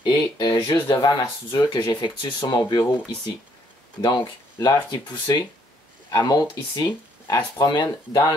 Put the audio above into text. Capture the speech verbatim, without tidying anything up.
Et euh, juste devant ma soudure que j'effectue sur mon bureau ici. Donc, l'air qui est poussé, elle monte ici, elle se promène dans